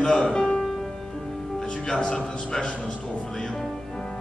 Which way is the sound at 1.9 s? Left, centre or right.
Left.